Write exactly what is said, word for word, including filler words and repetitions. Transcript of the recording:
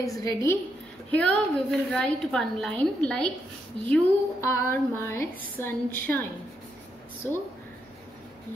Is ready. Here we will write one line like, you are my sunshine. So